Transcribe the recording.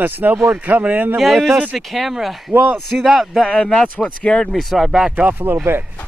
A snowboard coming in with us? Yeah, he was with the camera. Well, see that and that's what scared me, so I backed off a little bit.